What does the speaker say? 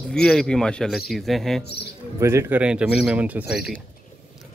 VIP माशाल्लाह चीज़ें हैं। विज़िट करें जमील मेमन सोसाइटी।